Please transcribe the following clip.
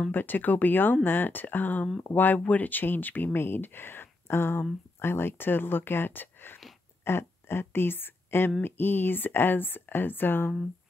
But to go beyond that, why would a change be made? I like to look at these MEs as